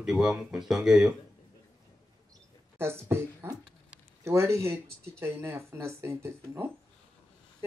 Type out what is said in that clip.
Okuddibwamu ku nsonga eyo. Speaker, tewali head teacher yina yafuna ssente zino.